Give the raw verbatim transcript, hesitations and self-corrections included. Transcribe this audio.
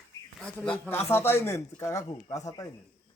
কাঁচাতাই নেন কাকু, কাঁচাতাই নেন।